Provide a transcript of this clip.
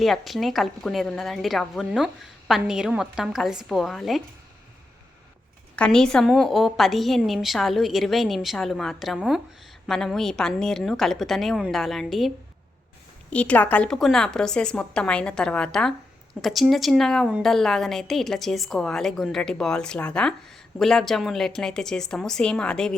అట్లనే కలుపుకునేది ఉన్నదండి. రవ్వును పన్నీరు మొత్తం కలిసిపోవాలి. కనీసము ఓ 15 నిమిషాలు 20 నిమిషాలు మాత్రము మనము ఈ పన్నీర్ను కలుపుతూనే ఉండాలండి. ఇట్లా కలుపుకున్న ప్రాసెస్ మొత్తం అయిన తర్వాత ఇంకా చిన్న చిన్నగా ఉండల్లాగానైతే ఇట్లా చేసుకోవాలి, గుండ్రటి బాల్స్ లాగా. గులాబ్ జామున్లు ఎట్లయితే చేస్తామో సేమ్ అదే.